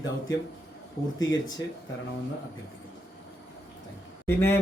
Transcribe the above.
ദൗത്യം പൂർത്തീകരിച്ച് തരണമെന്ന് അഭ്യർത്ഥിക്കുന്നു. പിന്നെ.